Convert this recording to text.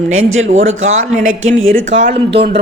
நெஞ்சில் ஒரு கால் நினைக்கின் இரு காலும் தோன்றும்.